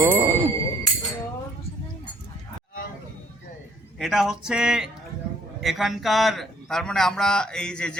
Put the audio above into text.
এটা হচ্ছে এখানকার, তার মানে আমরা এই যে।